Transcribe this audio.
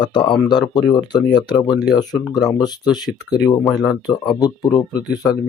आता आमदार परिवर्तन यात्रा बनली असून ग्रामस्थ, शेतकरी व महिलांचा अभूतपूर्व प्रतिसाद.